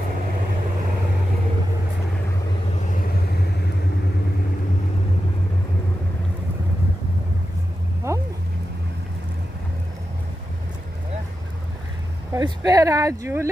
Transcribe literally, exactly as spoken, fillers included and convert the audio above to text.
Vamos? É. Vou esperar a Júlia.